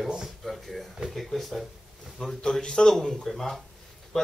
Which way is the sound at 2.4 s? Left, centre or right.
Centre.